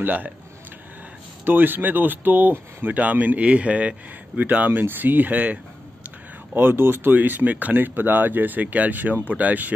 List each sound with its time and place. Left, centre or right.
0.0 s speech: right
1.4 s speech: right